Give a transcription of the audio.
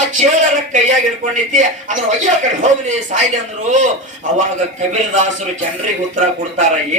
ಚೇಳರ ಕೈಯಾಗ ಹಿಡ್ಕೊಂಡಿದ್ದಿ, ಅದನ್ನ ಒಯ್ಯ ಕಡೆ ಹೋಗ್ಲಿ ಸಾಯ್ಲಿ ಅಂದ್ರು. ಅವಾಗ ಕಬೀರದಾಸರು ಜನರಿಗೆ ಉತ್ತರ ಕೊಡ್ತಾರ.